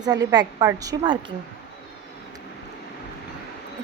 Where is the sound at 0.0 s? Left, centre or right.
Centre.